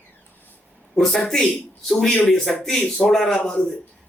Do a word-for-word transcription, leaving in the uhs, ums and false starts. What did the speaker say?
ஒரு சக்தி, சூரியனுடைய சக்தி சோலாரா மாறுது.